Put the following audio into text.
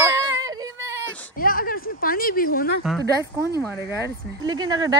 या अगर इसमें पानी भी हो ना तो डाइव कौन ही मारेगा यार इसमें, लेकिन अगर।